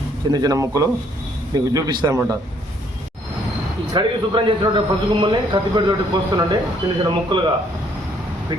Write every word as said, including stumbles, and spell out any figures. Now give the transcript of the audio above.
చిన్న చిన్న ముక్కలు మీకు చూపిస్తానమాట. ఈ కడిగి శుభ్రం చేసినటువంటి పసుగుమ్మల్ని కత్తిపీటతోటి కోస్తున్నాండి చిన్న చిన్న ముక్కలుగా.